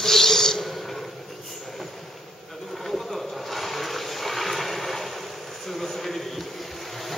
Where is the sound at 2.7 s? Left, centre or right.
Centre.